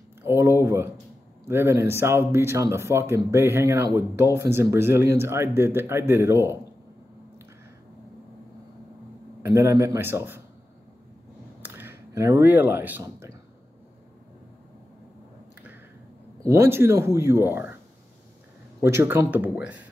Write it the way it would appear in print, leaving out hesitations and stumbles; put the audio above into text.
All over. Living in South Beach on the fucking bay, hanging out with dolphins and Brazilians. I did it all. And then I met myself. And I realized something. Once you know who you are, what you're comfortable with,